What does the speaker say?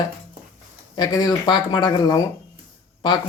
ಯಾಕಂದ್ರೆ ಇದು ಪಾಕ್ ಮಾಡಂಗಿಲ್ಲ ನಾವು. ಪಾಕ್.